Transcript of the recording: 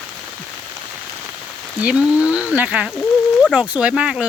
ยิ้มนะคะ อู้ ดอกสวยมากเลย